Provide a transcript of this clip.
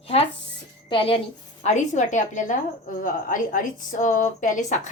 ह्याच प्याल्यानी 2.5 वाटे आपल्याला 2.5 प्याले साखर.